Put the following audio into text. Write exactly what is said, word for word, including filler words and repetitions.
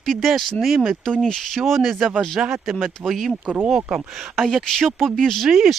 Підеш ними, то ніщо не заважатиме твоїм крокам. А якщо побіжиш,